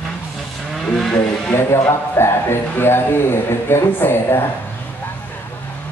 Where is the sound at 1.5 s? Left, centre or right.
Left.